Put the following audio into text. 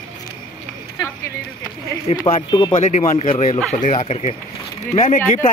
आपके लिए रुके थे। ये पार्ट 2 को पहले डिमांड कर रहे हैं लोग पहले आकर के। मैम एक गिफ्ट।